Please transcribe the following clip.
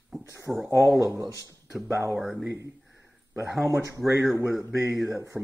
For all of us to bow our knee. But how much greater would it be that from